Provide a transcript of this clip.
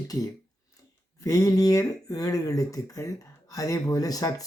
Failure 7 எழுத்துக்கள், அதே போல்.